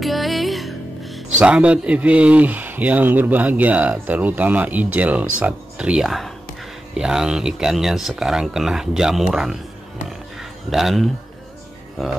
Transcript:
Sahabat EV yang berbahagia, terutama Ijel Satria yang ikannya sekarang kena jamuran dan